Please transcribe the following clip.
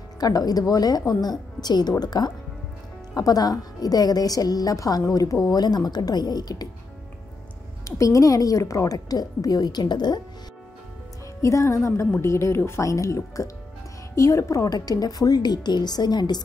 കണ്ടോ, ഇതുപോലെ ഒന്ന് ചെയ്ത് കൊടുക്കുക. അപ്പോൾ അതാ ഇത് ഏകദേശം എല്ലാ ഭാഗങ്ങളും ഒരുപോലെ നമുക്ക് ഡ്രൈ ആയി കിട്ടി. അപ്പോൾ ഇങ്ങനെയാണ് ഈ ഒരു പ്രോഡക്റ്റ് ഉപയോഗിക്കേണ്ടത്. ഇതാണ് നമ്മുടെ മുടിയുടെ ഒരു ഫൈനൽ ലുക്ക്. ഈ ഒരു പ്രോഡക്റ്റിന്റെ ഫുൾ ഡീറ്റെയിൽസ് ഞാൻ